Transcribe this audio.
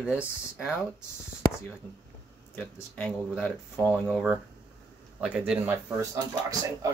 This out. Let's see if I can get this angled without it falling over like I did in my first unboxing.